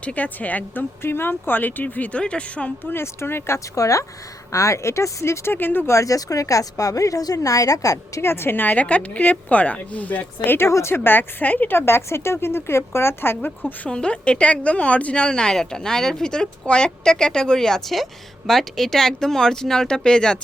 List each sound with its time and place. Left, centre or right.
0.0 s a woman's voice: left
2.9 s speech: left
3.8 s speech: left
5.5 s a woman's voice: left
5.9 s a woman's voice: left
8.2 s speech: left
10.7 s speech: left
10.9 s a woman's voice: left
13.9 s a woman's voice: centre